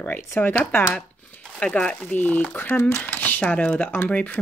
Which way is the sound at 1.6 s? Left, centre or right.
Centre.